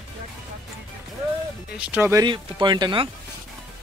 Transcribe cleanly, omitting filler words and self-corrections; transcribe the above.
Strawberry point है ना।